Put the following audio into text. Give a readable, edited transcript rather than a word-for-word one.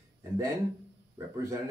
And then Representative.